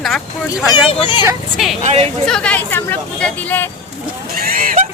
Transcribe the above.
নাক পুরো ঝাঁঝা করছে। আর এই যে সো গাইস, আমরা পূজা দিলে।